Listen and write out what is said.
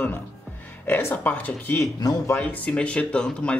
Essa parte aqui não vai se mexer tanto, mas